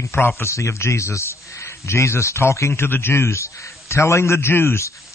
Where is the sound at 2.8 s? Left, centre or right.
Left.